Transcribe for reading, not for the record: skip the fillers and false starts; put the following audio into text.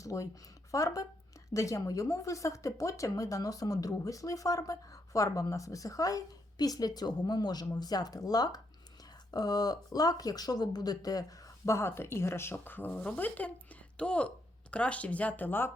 Слой фарби, даємо йому висохти, потім ми наносимо другий слой фарби, фарба в нас висихає. Після цього ми можемо взяти лак. Лак, якщо ви будете багато іграшок робити, то краще взяти лак.